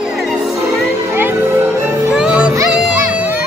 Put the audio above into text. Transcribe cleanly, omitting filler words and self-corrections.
It's Frozen!